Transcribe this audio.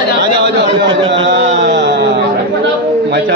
आ जाओ आ जाओ आ जाओ।